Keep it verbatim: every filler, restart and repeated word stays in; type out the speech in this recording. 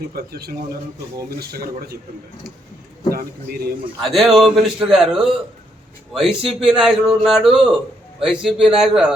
ప్రత్యక్షంగా ఉన్నారని ఇప్పుడు హోమ్ మినిస్టర్ గారు కూడా చెప్పింది. దానికి మీరు ఏమంటారు? అదే హోమ్ మినిస్టర్ గారు వైసీపీ నాయకుడు ఉన్నాడు, వైసీపీ నాయకుడు.